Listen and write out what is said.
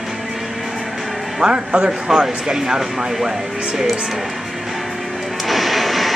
Why aren't other cars getting out of my way? Seriously.